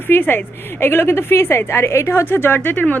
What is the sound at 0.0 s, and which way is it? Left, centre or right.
A woman's voice, left.